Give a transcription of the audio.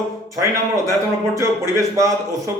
6 নম্বর অধ্যায় তোমরা পড়ছো পরিবেশবাদ ও।